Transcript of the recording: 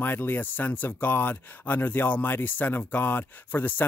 Mightily as sons of God under the Almighty Son of God, for the Son